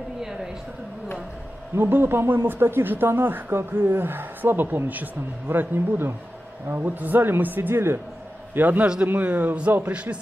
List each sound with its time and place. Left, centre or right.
0.2 s a sound: centre
1.8 s speech: right
6.7 s speech: right
8.5 s a man's voice: right